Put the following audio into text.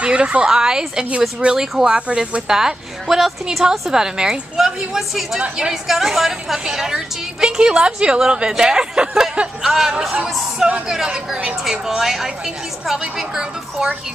Beautiful eyes, and he was really cooperative with that. What else can you tell us about him, Mary? Well, he's just, you know, he's got a lot of puppy energy. I think he loves you a little bit there. But he was so good on the grooming table. I think he's probably been groomed before. He